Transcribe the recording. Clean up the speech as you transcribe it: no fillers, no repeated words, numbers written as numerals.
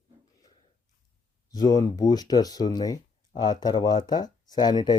Zone boosters ఉన్నాయి. ఆ తర్వాత శానిటైజర్.